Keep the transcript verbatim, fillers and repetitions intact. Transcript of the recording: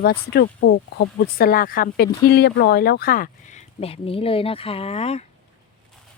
วัสดุปลูกของบุษราคำเป็นที่เรียบร้อยแล้วค่ะ แบบนี้เลยนะคะ